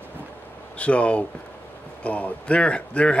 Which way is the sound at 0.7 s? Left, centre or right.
Centre.